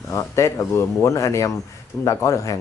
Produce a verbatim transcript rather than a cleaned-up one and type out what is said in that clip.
Đó, Tết là vừa muốn anh em chúng ta có được hàng.